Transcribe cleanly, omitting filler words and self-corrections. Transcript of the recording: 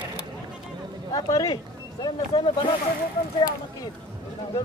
Pari, seme, seme, banar seme, kan saya makin.